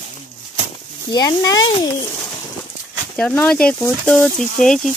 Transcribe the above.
Kiav nawb. Cov no ces kuv tus txiv tsev tsis.